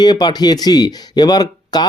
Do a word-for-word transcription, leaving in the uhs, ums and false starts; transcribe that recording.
পাঠিয়েছি। এবার।